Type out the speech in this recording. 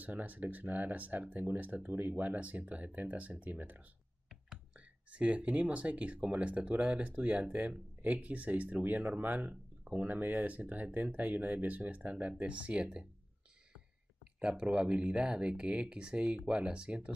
Persona seleccionada al azar tenga una estatura igual a 170 centímetros. Si definimos x como la estatura del estudiante, x se distribuye normal con una media de 170 y una desviación estándar de 7. La probabilidad de que x sea igual a